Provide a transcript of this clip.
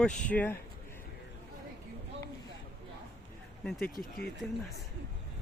Ще не такі квіти в нас.